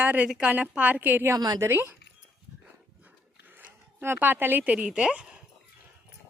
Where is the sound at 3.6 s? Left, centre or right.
Right.